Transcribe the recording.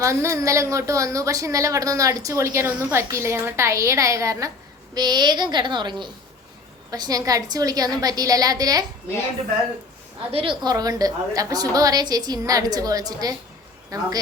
വന്നു, ഇന്നലെ ഇങ്ങോട്ട് വന്നു. പക്ഷെ ഇന്നലെ ഇവിടെ നിന്നൊന്നും അടിച്ചു പൊളിക്കാനൊന്നും പറ്റിയില്ല. ഞങ്ങൾ ടയേർഡായ കാരണം വേഗം കിടന്നുറങ്ങി. പക്ഷെ ഞങ്ങൾക്ക് അടിച്ചു പൊളിക്കാനൊന്നും പറ്റിയില്ല അല്ലേ അതിലെ? അതൊരു കുറവുണ്ട്. അപ്പൊ ശുഭ പറയാ, ചേച്ചി ഇന്ന് അടിച്ചു പൊളിച്ചിട്ട് നമുക്ക്.